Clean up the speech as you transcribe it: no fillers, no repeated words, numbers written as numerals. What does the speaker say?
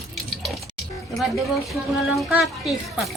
এবার দেবো শুকনো লঙ্কা আর তেজপাতা।